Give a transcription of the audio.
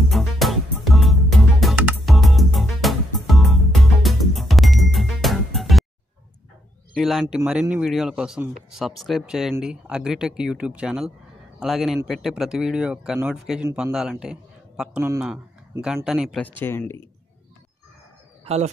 ఇలాంటి మరిన్ని వీడియోల కోసం సబ్స్క్రైబ్ చేయండి agritech YouTube channel. అలాగే నేను పెట్టే ప్రతి వీడియో యొక్క నోటిఫికేషన్ పొందాలంటే పక్కనున్న గంటని ప్రెస్ చేయండి. హలో.